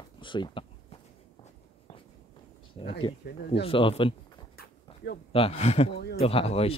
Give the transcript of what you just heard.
隧道，12点52分，对吧？又爬回。